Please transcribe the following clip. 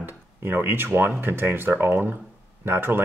You know, each one contains their own natural